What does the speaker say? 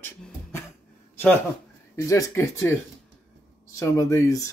So you just get you some of these.